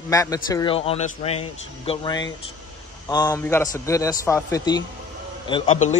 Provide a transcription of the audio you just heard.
Matte material on this range, good range. You got us a good S550. I believe.